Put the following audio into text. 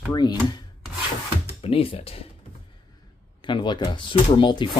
Screen beneath it. Kind of like a super multifunction.